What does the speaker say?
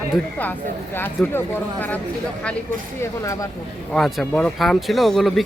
তো আছে দুটো ছিল, বড় ফার্ম ছিল, খালি করছি, এখন আবার করছি। ও আচ্ছা, বড় ফার্ম ছিল, ওগুলো।